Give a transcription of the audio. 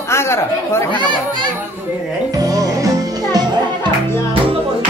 गर।